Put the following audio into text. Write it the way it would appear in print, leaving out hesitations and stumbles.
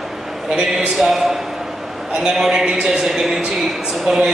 Revenue staff, anganwadi teachers దగ్గర నుంచి supervisor.